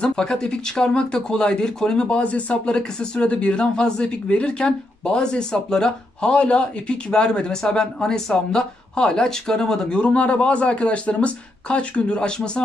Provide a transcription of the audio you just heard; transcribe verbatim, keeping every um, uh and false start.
Fakat Epic çıkarmak da kolay değil. Konami bazı hesaplara kısa sürede birden fazla Epic verirken bazı hesaplara hala Epic vermedi. Mesela ben ana hesabımda hala çıkaramadım. Yorumlarda bazı arkadaşlarımız kaç gündür açmasına